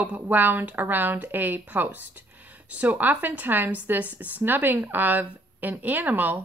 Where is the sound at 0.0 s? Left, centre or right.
Right.